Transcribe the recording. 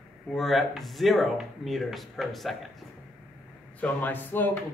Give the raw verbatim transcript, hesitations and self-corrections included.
We're at zero meters per second. So my slope will